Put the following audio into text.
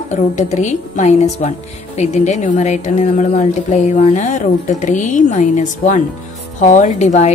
Root 3 minus 1. അപ്പൊ ഇതിന്റെ ന്യൂമറേറ്ററിനെ നമ്മൾ മൾട്ടിപ്ലൈ ചെയ്യുവാണ്. Root 3 minus 1 whole divide.